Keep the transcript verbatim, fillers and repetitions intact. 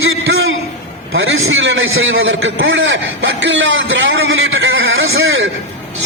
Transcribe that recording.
பரிசீலனை செய்வதற்கு கூட வக்கில்லாத திராவிட முன்னேற்ற கழக அரசு.